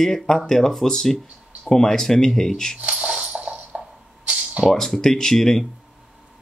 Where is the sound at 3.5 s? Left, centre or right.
Right.